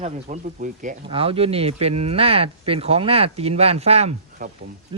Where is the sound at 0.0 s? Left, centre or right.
Right.